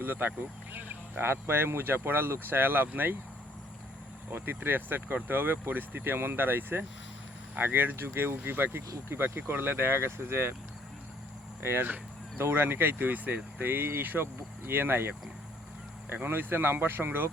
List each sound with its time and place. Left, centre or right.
0.0 s speech: right
4.3 s speech: right
11.6 s speech: right